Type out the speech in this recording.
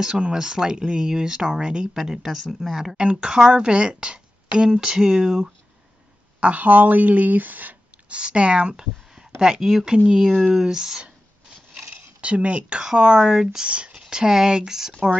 This one was slightly used already, but it doesn't matter. And carve it into a Hollyleaf stamp that you can use to make cards, tags, or